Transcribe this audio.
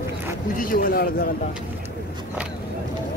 کوجي چې ولاړ دغلته.